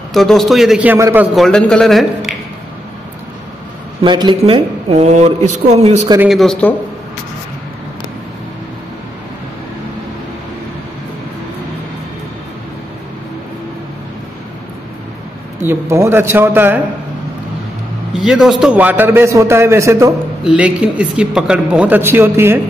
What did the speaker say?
तो दोस्तों ये देखिए हमारे पास गोल्डन कलर है मेटलिक में और इसको हम यूज़ करेंगे दोस्तों। ये बहुत अच्छा होता है। ये दोस्तों वाटर बेस होता है वैसे तो, लेकिन इसकी पकड़ बहुत अच्छी होती है।